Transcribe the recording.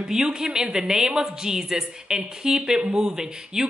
Rebuke him in the name of Jesus and keep it moving. You